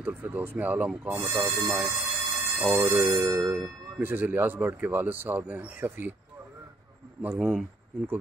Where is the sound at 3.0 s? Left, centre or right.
Right.